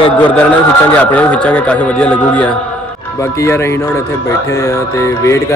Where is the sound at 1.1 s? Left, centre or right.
Centre.